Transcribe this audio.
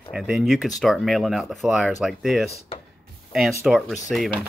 And then you could start mailing out the flyers like this and start receiving.